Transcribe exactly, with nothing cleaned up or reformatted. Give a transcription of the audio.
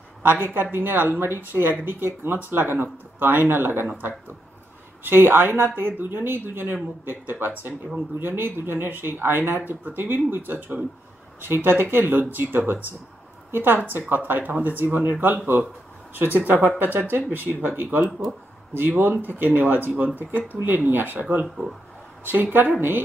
আগেকার দিনের আলমারির সেই একদিকে কাঁচ লাগানো থাকতো, আয়না লাগানো থাকতো। সেই আয়নাতে দুজনেই দুজনের মুখ দেখতে পাচ্ছেন এবং দুজনেই দুজনের সেই আয়নার যে প্রতিবিম্বিত ছবি সেইটা দেখে লজ্জিত হচ্ছেন। এটা হচ্ছে কথা, এটা আমাদের জীবনের গল্প। সুচিত্রা ভট্টাচার্যের বেশিরভাগই গল্প জীবন থেকে নেওয়া, জীবন থেকে তুলে নিয়ে আসা গল্প। সেই কারণে।